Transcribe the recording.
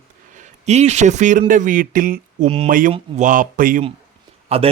ഈ ഷെഫീറിന്റെ വീട്ടിൽ ഉമ്മയും വാപ്പയും.